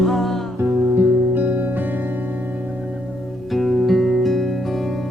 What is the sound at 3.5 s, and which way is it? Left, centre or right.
Music, centre.